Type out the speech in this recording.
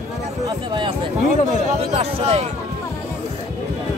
আছে ভাই, আছে। রুই কত? রুই 500 টাকা।